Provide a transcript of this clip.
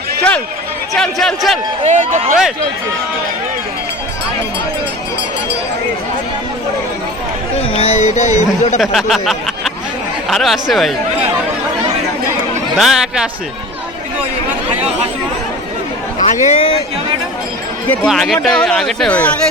চল চল চল চল। এই। হ্যাঁ, এটা এই ভিডিওটা ফালতু হয়ে গেল। আরো আসছে ভাই, না একটা আসছে। আগে ও, আগেরটাই হয়ে গেছে। আগে।